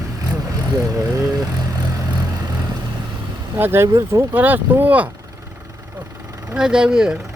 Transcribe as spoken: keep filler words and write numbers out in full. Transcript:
જો ભાઈ, આ જયવીર, શું કરસ તું? એ જયવીર.